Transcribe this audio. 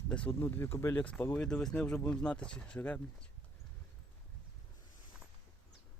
Десь одну-дві кобилі як спарує до весни, вже будемо знати, чи жеребні. Чи.